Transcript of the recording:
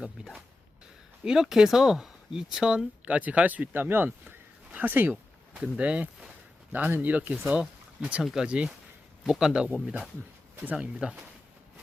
겁니다. 이렇게 해서 2000까지 갈 수 있다면 하세요. 근데 나는 이렇게 해서 2000까지 못 간다고 봅니다. 이상입니다.